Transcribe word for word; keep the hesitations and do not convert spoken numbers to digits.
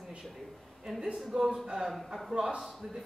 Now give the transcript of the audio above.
Initiative. And this goes um, across the different